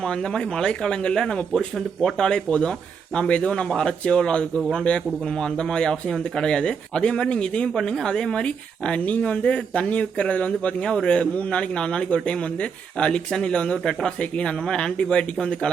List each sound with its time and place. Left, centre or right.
0.0 s speech: centre